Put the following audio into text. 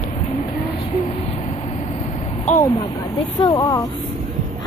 Oh my god, they fell off.